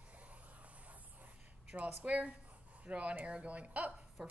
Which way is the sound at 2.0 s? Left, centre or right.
Right.